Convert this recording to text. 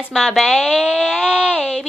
That's my baby.